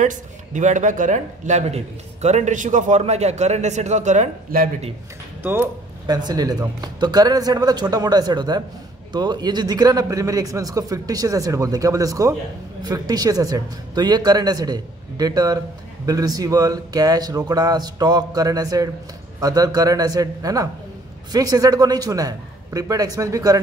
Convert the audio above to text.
Divide by current liability. Current ratio का formula क्या है? करंट एसेट्स और करंट लायबिलिटी। तो पेंसिल ले लेता हूँ। तो करंट एसेट मतलब छोटा मोटा एसेट होता है। तो ये जो दिख रहा है ना प्रीलिमिनरी एक्सपेंस को फिक्टिशियस एसेट बोलते हैं। क्या बोलते हैं इसको? Fictitious asset. तो ये करंट एसेट है, debtor, bill receivable, cash, रोकड़ा, stock current asset, other current asset, है ना। फिक्स एसेट को नहीं छूना है, प्रीपेड एक्सपेंस भी करंट।